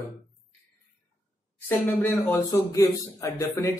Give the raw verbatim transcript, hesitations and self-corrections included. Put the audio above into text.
Cell membrane also gives a definite